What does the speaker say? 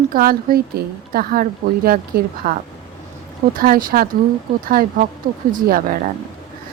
কাল হইতে তাহার বৈরাগ্যের ভাব, কোথায় সাধু কোথায় ভক্ত খুঁজিয়া বেড়ান।